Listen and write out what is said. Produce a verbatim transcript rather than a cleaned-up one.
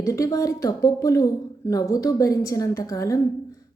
ఎదుటివారి తప్పొప్పులు నవ్వుతూ భరించినంతకాలం.